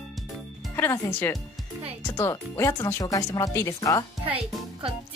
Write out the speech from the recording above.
春菜選手、はい。ちょっとおやつの紹介してもらっていいですか？はい、こっち。